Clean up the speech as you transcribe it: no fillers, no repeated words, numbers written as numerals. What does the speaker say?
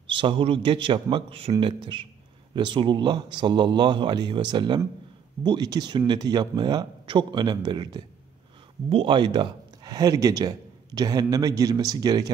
Sahuru geç yapmak sünnettir. Resulullah sallallahu aleyhi ve sellem bu iki sünneti yapmaya çok önem verirdi. Bu ayda her gece cehenneme girmesi gereken